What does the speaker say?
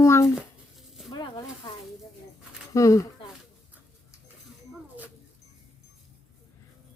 ม่วง บ่แล้วก็เลยขายอยู่แบบนี้ อืม